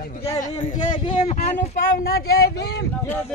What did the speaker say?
जय भीम, जय भीम, हानु पावना जय भीम.